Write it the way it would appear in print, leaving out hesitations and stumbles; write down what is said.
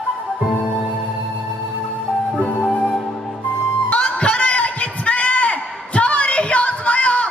Ankara'ya gitmeye, tarih yazmaya.